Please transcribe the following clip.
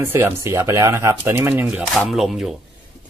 เสื่อมเสียไปแล้วนะครับ ตอนนี้มันยังเหลือปั๊มลมอยู่